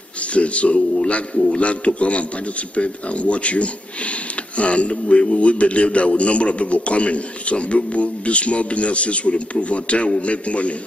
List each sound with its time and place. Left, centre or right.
0.3 s a man's voice: left